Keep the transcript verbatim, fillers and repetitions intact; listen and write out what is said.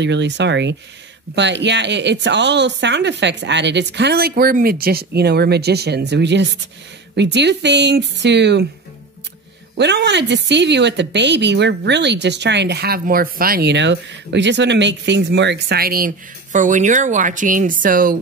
Really sorry. But yeah, it, it's all sound effects added. It's kind of like we're magic, you know, we're magicians. We just, we do things to, we don't want to deceive you with the baby. We're really just trying to have more fun, you know? We just want to make things more exciting for when you're watching. So.